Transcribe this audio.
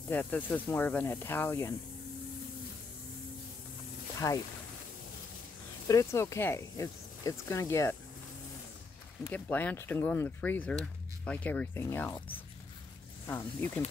That this is more of an Italian type. But it's okay. It's going to get blanched and go in the freezer like everything else. You can